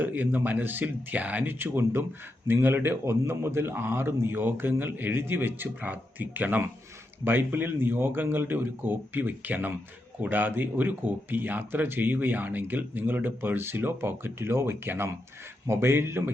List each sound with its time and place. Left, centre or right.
0.0 s a man's voice: right